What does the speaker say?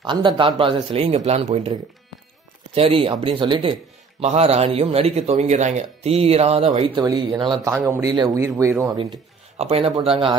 அந்த தாட் ப்ராசஸ்லேயும் இங்கே பிளான் போயிட்டு இருக்கு. சரி அப்படின்னு சொல்லிட்டு மகாராணியும் நடிக்க துவங்கிறாங்க. தீராத வயிற்று வலி, என்னால் தாங்க முடியல, உயிர் போயிடும் அப்படின்ட்டு. அப்போ என்ன பண்ணுறாங்க,